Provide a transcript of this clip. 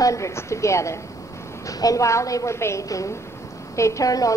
Hundreds together. And while they were bathing, they turned on.